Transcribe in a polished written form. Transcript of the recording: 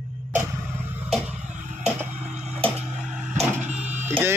Ijay.